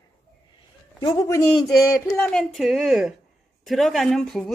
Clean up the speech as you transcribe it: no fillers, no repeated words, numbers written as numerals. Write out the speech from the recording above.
요 부분이 이제 필라멘트 들어가는 부분.